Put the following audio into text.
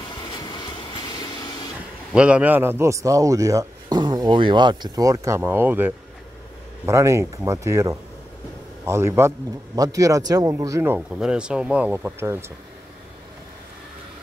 Gledam ja na dosta Audija, ovim A četvorkama ovde, branik matiro. Ali matira celom dužinom, kod mene je samo malo parčenca.